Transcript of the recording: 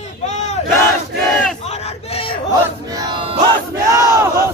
Justice! RRB होश में आओ, होश में आओ।